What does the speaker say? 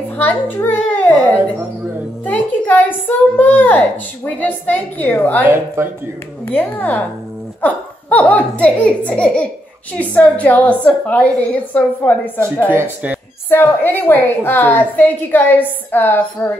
500. 500. Thank you guys so much. We just thank you. And thank you. Yeah. Oh, Daisy. She's so jealous of Heidi. It's so funny sometimes. She can't stand. So anyway, thank you guys for